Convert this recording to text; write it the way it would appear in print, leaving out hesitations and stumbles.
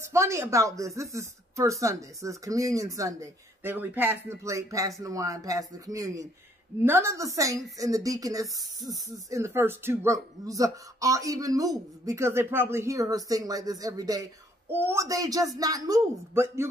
Funny about this, this is first Sunday, so it's Communion Sunday. They're going to be passing the plate, passing the wine, passing the communion. None of the saints and the deaconesses in the first two rows are even moved because they probably hear her sing like this every day, or they just not moved. But you're